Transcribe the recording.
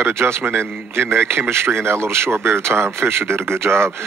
Adjustment and getting that chemistry in that little short bit of time, Fisher did a good job.